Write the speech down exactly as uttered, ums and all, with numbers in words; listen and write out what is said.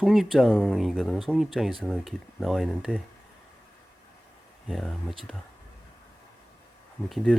송립장이거든요. 송립장에서는 이렇게 나와 있는데, 이야, 멋지다. 한번 기대를.